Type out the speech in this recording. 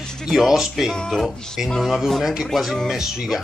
Io ho spento e non avevo neanche quasi messo i